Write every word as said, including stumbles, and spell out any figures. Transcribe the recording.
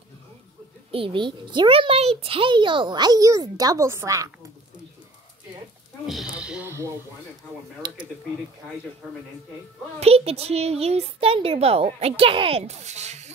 Eevee, you're in my tail. I use double slap. Pikachu used Thunderbolt again.